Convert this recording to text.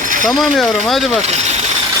Tamam yavrum, hadi bakayım.